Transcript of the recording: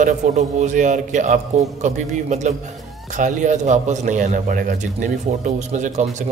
सारे photo pose है यार कि आपको कभी भी मतलब खाली हाथ वापस नहीं आना पड़ेगा। जितने भी फ़ोटो उसमें से कम से कम।